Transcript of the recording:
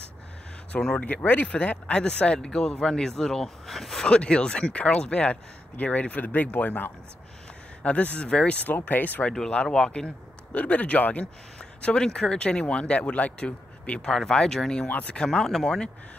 So in order to get ready for that, I decided to go run these little foothills in Carlsbad to get ready for the big boy mountains. Now this is a very slow pace where I do a lot of walking, a little bit of jogging. So I would encourage anyone that would like to be a part of iJourney and wants to come out in the morning.